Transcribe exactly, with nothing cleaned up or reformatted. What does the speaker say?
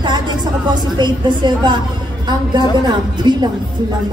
Tactics, ako po si Faith Da Silva, ang gaganap bilang Flama.